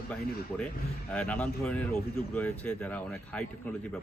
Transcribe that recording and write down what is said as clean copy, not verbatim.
বাহিনীর উপরে নানান ধরনের অভিযোগ রয়েছে, যারা অনেক হাই টেকনোলজি।